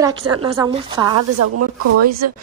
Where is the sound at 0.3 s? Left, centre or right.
Centre.